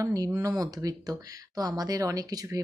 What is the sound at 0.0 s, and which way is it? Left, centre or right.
Speech, right.